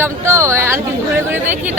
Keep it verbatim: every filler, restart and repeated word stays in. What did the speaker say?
তো আর কি ঘুরে ঘুরে দেখি।